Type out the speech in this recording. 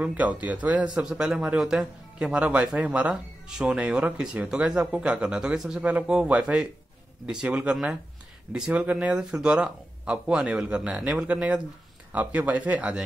क्या होती है। तो गाइस सबसे पहले हमारे होता है कि हमारा वाईफाई हमारा शो नहीं हो रहा किसी में। तो गाइस आपको क्या करना है, तो गाइस सबसे पहले आपको वाईफाई डिसेबल करना है। डिसेबल करने के बाद फिर दोबारा आपको अनेबल करना है। अनेबल करने के बाद आपके वाईफाई आ जाएंगे।